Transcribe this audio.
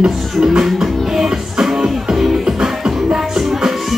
Industry, it's like infatuation.